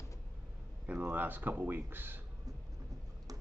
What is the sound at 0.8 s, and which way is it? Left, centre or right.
Speech, centre.